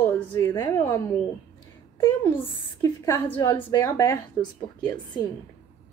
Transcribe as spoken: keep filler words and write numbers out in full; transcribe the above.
Hoje, né, meu amor? Temos que ficar de olhos bem abertos, porque assim,